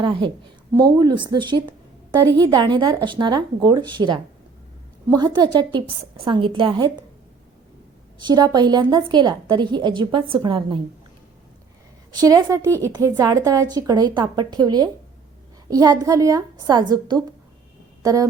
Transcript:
आहे मऊ लुसलुशीत तरीही दाणेदार असणारा गोड शिरा. महत्त्वाच्या टिप्स सांगितल्या आहेत. शिरा पहिल्यांदाच केला तरीही अजिबात चुकणार नाही. शिऱ्यासाठी इथे जाड तळाची कढई तापत ठेवली आहे. ह्यात घालूया साजूक तूप. तर.